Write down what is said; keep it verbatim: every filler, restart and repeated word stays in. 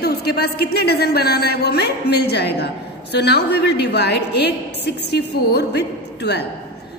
तो उसके पास कितने डजन बनाना है वो हमें मिल जाएगा। So now we will divide eight sixty four with twelve.